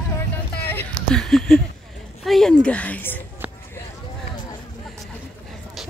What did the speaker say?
Ayan guys.